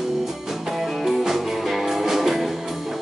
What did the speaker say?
(no speech)